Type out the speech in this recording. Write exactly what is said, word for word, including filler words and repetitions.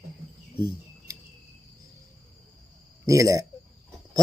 นี่แหละ